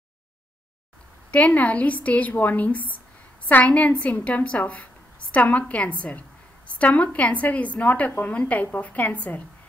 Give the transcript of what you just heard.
10 early stage warnings, signs and symptoms of stomach cancer. Stomach cancer is not a common type of cancer.